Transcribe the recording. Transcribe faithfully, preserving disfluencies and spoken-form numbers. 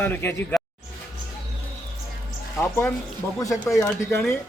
तालुक्याची. आपण बघू शकता या ठिकाणी.